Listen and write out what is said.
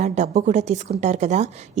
డబ్బు కూడా తీసుకుంటారు కదా.